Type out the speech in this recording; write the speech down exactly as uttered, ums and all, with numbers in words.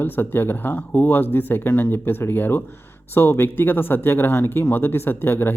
Satyagraha, who was the second అని చెప్పేసి అడిగారు. సో వ్యక్తిగత సత్యాగ్రహానికి మొదటి సత్యాగ్రహి.